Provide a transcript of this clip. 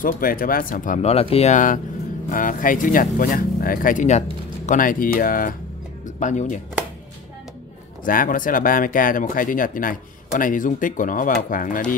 Shop về cho bác sản phẩm đó là cái khay chữ nhật cô nhá. Đấy, khay chữ nhật. Con này thì bao nhiêu nhỉ? Giá của nó sẽ là 30k cho một khay chữ nhật như này. Con này thì dung tích của nó vào khoảng là đi.